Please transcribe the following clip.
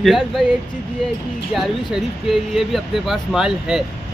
यार भाई एक चीज़ ये है कि 11वीं शरीफ के लिए भी अपने पास माल है।